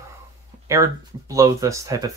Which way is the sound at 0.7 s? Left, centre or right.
Centre.